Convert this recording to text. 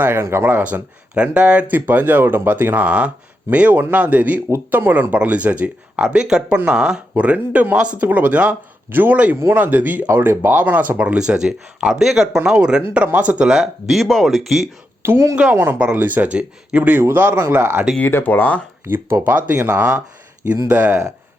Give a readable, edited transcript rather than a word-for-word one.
நாயகன் கமலஹாசன் 2015 வருடம் பார்த்தீங்கன்னா மே 1ஆம் தேதி உத்தமவில்லன் படம் ரிலீஸ் ஆச்சு. அப்படியே கட் பண்ணால் ஒரு 2 மாதத்துக்குள்ளே பார்த்தீங்கன்னா ஜூலை 3ஆம் தேதி அவருடைய பாபநாசம் படம் ரிலீஸ் ஆச்சு. அப்படியே கட் பண்ணால் ஒரு 2.5 மாதத்தில் தீபாவளிக்கு தூங்காவனம் படம் ரிலீஸ் ஆச்சு. இப்படி உதாரணங்களை அடுக்கிக்கிட்டே போகலாம். இப்போ பார்த்தீங்கன்னா இந்த